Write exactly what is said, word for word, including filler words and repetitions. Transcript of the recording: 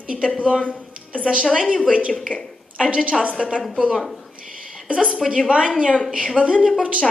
І тепло, за шалені витівки, адже часто так було, за сподівання, хвилини повчання.